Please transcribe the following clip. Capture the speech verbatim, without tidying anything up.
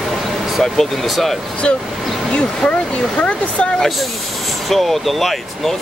So I pulled in the side. So you heard you heard the sirens? I saw the lights, no.